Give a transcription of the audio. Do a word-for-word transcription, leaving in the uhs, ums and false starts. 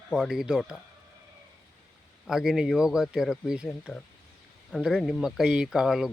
ಪಾಡಿ ದೋಟ. ಹಾಗೆಯೇ ಯೋಗ therapy centre ಅಂದರೆ ನಿಮ್ಮ ಕೈ ಕಾಲು.